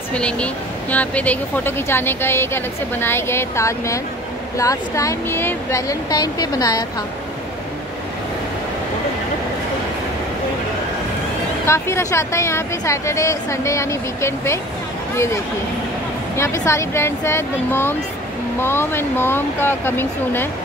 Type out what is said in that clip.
मिलेंगी। यहाँ पे देखिए फ़ोटो खिंचाने का एक अलग से बनाया गया है ताजमहल। लास्ट टाइम ये वैलेंटाइन पे बनाया था। काफ़ी रश आता है यहाँ पे सैटरडे संडे यानी वीकेंड पे। ये देखिए यहाँ पे सारी ब्रांड्स हैं। Mom and mom का कमिंग सून है।